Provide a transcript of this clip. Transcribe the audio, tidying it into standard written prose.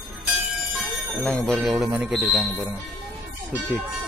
எல்லாம் இங்கே பாருங்கள், எவ்வளோ மணி கட்டியிருக்காங்க பாருங்கள் சுற்றி.